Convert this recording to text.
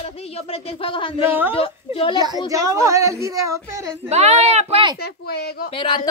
Sí, yo prendí el fuego, Andrés. No, yo le puse ya vamos a ver el video, espérense. Vaya, pues. Puse fuego. Pero a